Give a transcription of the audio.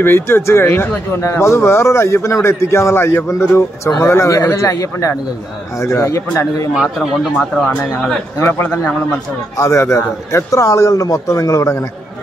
Wait വെച്ച് കഴിഞ്ഞാൽ അപ്പൊ അത് വേറൊരു അയ്യപ്പനെ ഇവിടെ എത്തിക്കാന്നുള്ള അയ്യപ്പന്റെ ഒരു ചുമതല. അയ്യപ്പന്റെ അനുഗ്രഹം, അയ്യപ്പന്റെ അനുഗ്രഹം മാത്രം കൊണ്ട് മാത്രമാണ് ഞങ്ങളെപ്പോലെ തന്നെ ഞങ്ങൾ മനസ്സിലാക്കുന്നത്. അതെ അതെ അതെ. എത്ര ആളുകളുണ്ട് മൊത്തം നിങ്ങൾ ഇവിടെ അങ്ങനെ?